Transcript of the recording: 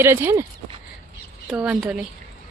છે ને તો વાંધો નહીં.